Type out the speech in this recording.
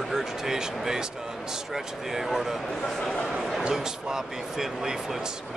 Regurgitation based on stretch of the aorta, loose, floppy, thin leaflets.